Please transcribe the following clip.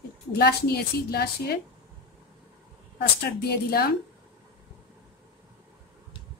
Glass নিয়েছি, গ্লাসে custard দিয়ে দিলাম।